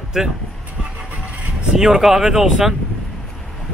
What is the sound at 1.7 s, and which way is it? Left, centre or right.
Speech, centre.